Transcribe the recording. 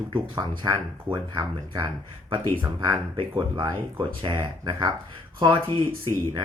ทุกๆ ฟังก์ชันควรทำเหมือนกัน ปฏิสัมพันธ์ไปกดไลค์กดแชร์นะครับ ข้อที่ 4 นะ